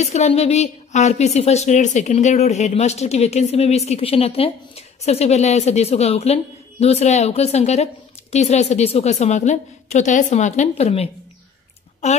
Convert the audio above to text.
इस क्लास में भी RPC first grade, second grade और हेडमास्टर की वैकेंसी में भी इसके क्वेश्चन आते हैं। सबसे पहला है सदिशों का अवकलन, दूसरा है अवकल संकारक, तीसरा है सदिशों का समाकलन, चौथा है समाकलन प्रमेय।